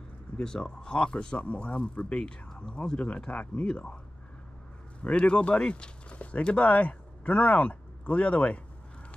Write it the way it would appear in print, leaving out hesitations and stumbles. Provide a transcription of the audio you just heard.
I guess a hawk or something will have him for bait. As long as he doesn't attack me, though. Ready to go, buddy? Say goodbye. Turn around. Go the other way.